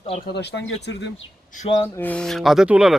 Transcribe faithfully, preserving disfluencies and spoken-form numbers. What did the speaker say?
Arkadaştan getirdim. Şu an e, Adet olarak.